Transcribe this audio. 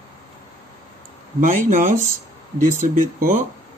Minus, distribute po.